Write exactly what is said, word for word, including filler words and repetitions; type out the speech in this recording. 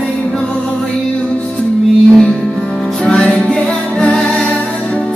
Ain't no use to me try to get that.